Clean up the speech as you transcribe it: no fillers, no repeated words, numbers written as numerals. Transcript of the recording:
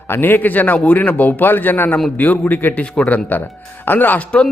ಅನೇಕ ಜನ ಊರಿನ ಬಹುಪಾಲು ಜನ ನಮಗೆ ದೇವ್ರ ಗುಡಿ ಕಟ್ಟಿಸ್ಕೊಡ್ರಿ ಅಂತಾರೆ. ಅಂದ್ರೆ ಅಷ್ಟೊಂದು.